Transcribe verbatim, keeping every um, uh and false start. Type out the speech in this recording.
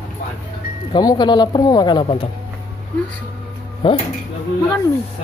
Kamu kalau lapar mau makan apa, Anton? Nasi. Hah? Makan mie.